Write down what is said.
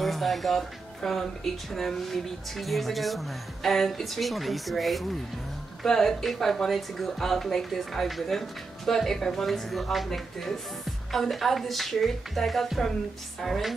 That I got from H&M maybe 2 years ago, and it's really comfy, right? Food, man. But if I wanted to go out like this, I wouldn't. But if I wanted to go out like this, I would add this shirt that I got from Siren.